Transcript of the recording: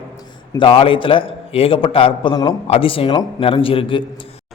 இந்த ஆலயத்தில் ஏகப்பட்ட அற்புதங்களும் அதிசயங்களும் நிறைஞ்சிருக்கு.